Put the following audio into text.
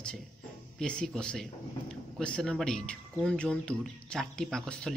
আছে? পেশি কোষে। কোয়েশ্চেন নাম্বার 8, কোন জন্তুর চারটি পাকস্থলী?